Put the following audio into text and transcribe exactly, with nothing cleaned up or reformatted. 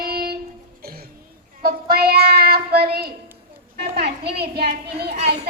પપૈયા ફરી. પાંચની વિદ્યાર્થીની આયશા.